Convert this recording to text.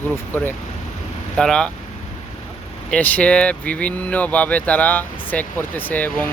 Group করে তারা এসে বিভিন্নভাবে তারা চেক করতেছে এবং।